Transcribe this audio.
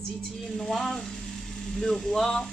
زيتي noir bleu roi.